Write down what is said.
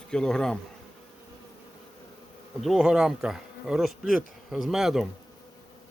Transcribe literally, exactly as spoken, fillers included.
Кілограм. Друга рамка. Розплід з медом.